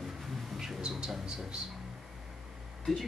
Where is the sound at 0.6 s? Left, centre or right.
Centre.